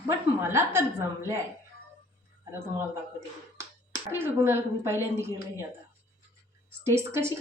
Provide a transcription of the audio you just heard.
But मला तर जमले आहे. आता तुम्हाला दाखवते. वाटेल का कुणाला? तुम्ही पहिल्यांदा केलं हे. आता टेस्ट कशी?